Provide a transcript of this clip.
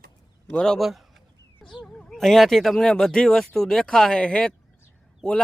બરોબર? અહીંયાથી તમને બધી વસ્તુ દેખાશે. હેત ઓલા.